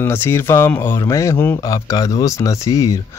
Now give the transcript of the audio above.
Naseer farm और मैं हूं आपका दोस्त नसीर।